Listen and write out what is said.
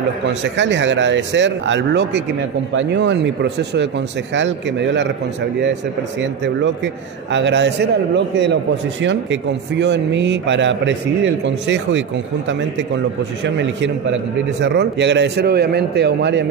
Los concejales, agradecer al bloque que me acompañó en mi proceso de concejal, que me dio la responsabilidad de ser presidente del bloque, agradecer al bloque de la oposición que confió en mí para presidir el consejo y conjuntamente con la oposición me eligieron para cumplir ese rol, y agradecer obviamente a Omar y a